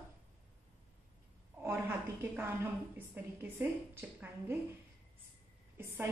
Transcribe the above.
और हाथी के कान हम इस तरीके से चिपकाएंगे। इस साइड।